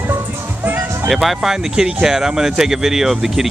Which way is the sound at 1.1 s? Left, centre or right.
Centre.